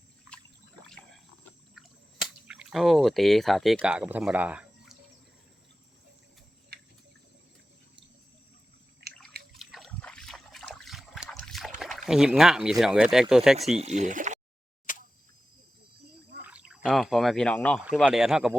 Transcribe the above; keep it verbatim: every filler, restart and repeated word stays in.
โอ้เตะขาเตะกะก็บ่ธรรมดา ไม่หิบงามอยู่พี่น้องเอ้ยแต่งตัวแท็กซี่ เนาะพ่อแม่พี่น้องเนาะถือว่าแดดเฮาก็บ่